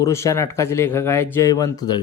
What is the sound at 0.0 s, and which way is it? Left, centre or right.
Speech, centre.